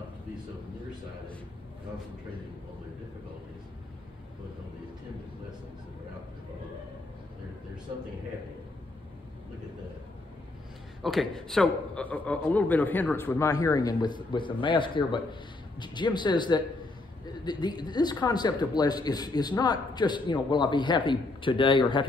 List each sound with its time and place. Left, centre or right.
11.0 s a man's voice: centre; by 22.0 s left